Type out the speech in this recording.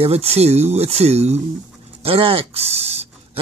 Have a 2, a 2, an X.